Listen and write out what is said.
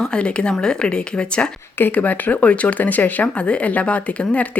അതിലേക്ക് നമ്മൾ റെഡിയാക്കി വെച്ച കേക്ക് ബാറ്റർ ഒഴിച്ചു കൊടുത്തതിന് ശേഷം അത് എല്ലാ ഭാഗത്തേക്കും നിരത്തി.